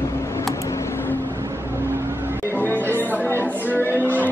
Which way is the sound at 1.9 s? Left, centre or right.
Right.